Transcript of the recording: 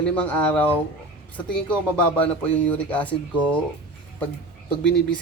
5 araw, sa tingin ko mababa na po yung uric acid ko. Pag binibisi